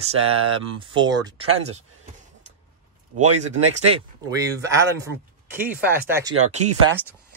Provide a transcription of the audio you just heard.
Ford Transit. Why is it the next day? We've Alan from Keyfast, actually, or Keyfast.